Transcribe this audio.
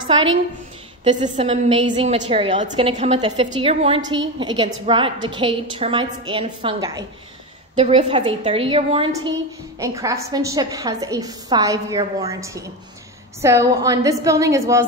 Siding. This is some amazing material. It's going to come with a 50-year warranty against rot, decay, termites, and fungi. The roof has a 30-year warranty, and Craftsmanship has a 5-year warranty. So on this building, as well as